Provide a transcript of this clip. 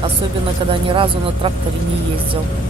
Особенно, когда ни разу на тракторе не ездил.